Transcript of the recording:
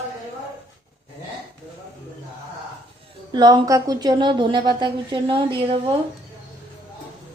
লঙ্কা কুচোনো, ধনে পাতা কুচোনো দিয়ে দেবো।